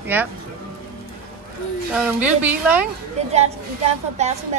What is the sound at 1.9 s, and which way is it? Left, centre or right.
Speech, centre.